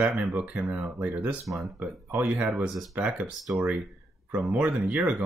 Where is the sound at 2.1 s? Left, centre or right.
Right.